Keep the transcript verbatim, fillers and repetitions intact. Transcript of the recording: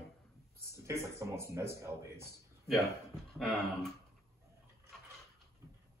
It tastes like it's almost mezcal based. Yeah. Um,